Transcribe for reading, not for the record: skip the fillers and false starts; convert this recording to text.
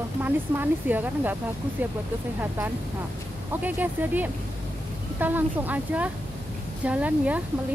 manis-manis ya, karena nggak bagus ya buat kesehatan. Nah, oke guys, jadi kita langsung aja jalan ya.